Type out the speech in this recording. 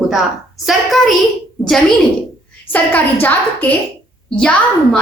ಸರ್ಕಾರಿ ಜಮೀನಿಗೆ, ಸರ್ಕಾರಿ ಜಾಗಕ್ಕೆ ಯಾರು?